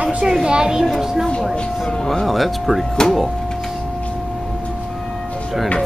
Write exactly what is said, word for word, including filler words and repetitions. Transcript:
I'm sure Daddy, they're snowboards. Wow, that's pretty cool. Trying to